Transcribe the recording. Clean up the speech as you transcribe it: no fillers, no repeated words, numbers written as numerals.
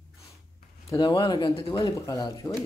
تدا وانگان تتی ولی بقرار شوی.